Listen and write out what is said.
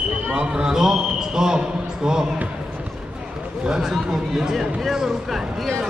Стоп, стоп, стоп. 5 секунд есть. Левая рука, левая.